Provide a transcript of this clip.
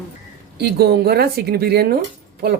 ఈ గోంగూర చికెన్ బిర్యానీ పుల్ల.